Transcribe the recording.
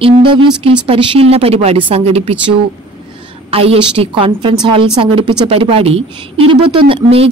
Interview skills പരിശീലന പരിപാടി സംഘടിപ്പിച്ചു. IHT conference ഹാളിൽ സംഘടിപ്പിച്ച പരിപാടി 21 മെയ്.